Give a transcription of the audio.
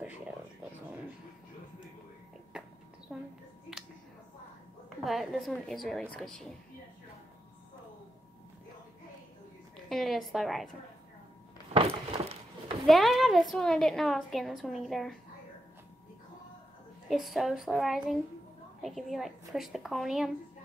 Squishy as this one. Like this one. But this one is really squishy. And it is slow rising. Then I have this one. I didn't know I was getting this one either. It's so slow rising. Like if you like push the conium.